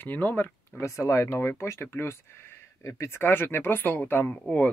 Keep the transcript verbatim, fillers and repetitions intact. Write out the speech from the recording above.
Номер, висилають новою поштою, плюс підскажуть не просто там, о,